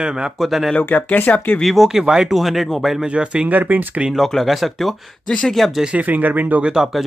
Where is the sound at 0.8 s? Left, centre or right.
Left.